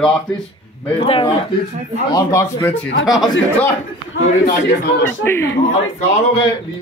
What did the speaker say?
Դրախտից, մեր դրախտից արտաքսվեցին, հասկացա՞ք, օրինակի համար։ Կարող է։